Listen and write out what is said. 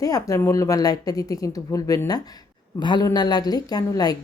আপনার মূল্যবান লাইকটা দিতে কিন্তু ভুলবেন না। ভালো না লাগলে কেন লাইক?